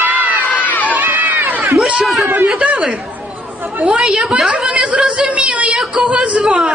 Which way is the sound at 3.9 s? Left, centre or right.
Centre.